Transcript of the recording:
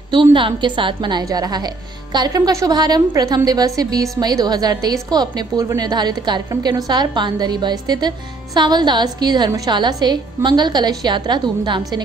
धूमधाम के साथ मनाया जा रहा है। कार्यक्रम का शुभारंभ प्रथम दिवस 20 मई 2023 को अपने पूर्व निर्धारित कार्यक्रम के अनुसार पानदरीबा स्थित सांवलदास की धर्मशाला से मंगल कलश यात्रा धूमधाम से।